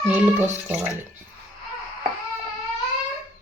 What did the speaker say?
నీళ్లు పోసుకోవాలి.